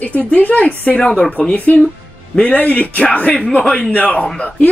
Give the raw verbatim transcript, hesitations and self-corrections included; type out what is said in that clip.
Était déjà excellent dans le premier film, mais là il est carrément énorme. Il